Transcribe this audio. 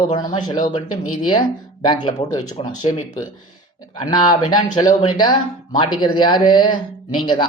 பண்ணணுமோ செலவு பண்ணிட்டு மீதியை பேங்க்கில் போட்டு வச்சுக்கணும். சேமிப்பு. அண்ணா அப்படின்னா செலவு பண்ணிட்டா மாட்டிக்கிறது யார்? நீங்கள் தான்.